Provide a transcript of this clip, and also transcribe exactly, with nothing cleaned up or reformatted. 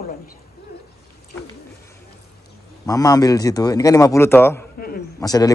Mama ambil di situ. Ini kan lima puluh toh. Masih ada.